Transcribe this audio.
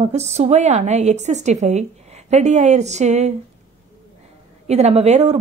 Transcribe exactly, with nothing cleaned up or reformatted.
நமக்கு சுவையான egg sixty five ready ஆயிருச்சு. இது நம்ம வேற ஒரு